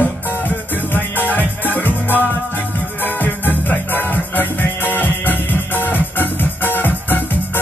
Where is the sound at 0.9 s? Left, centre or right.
Left.